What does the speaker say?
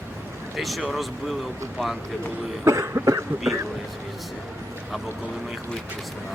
Те, що розбили окупанти, були бігли звідси, або коли ми їх витіснили.